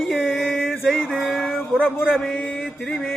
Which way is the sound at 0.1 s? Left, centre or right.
Centre.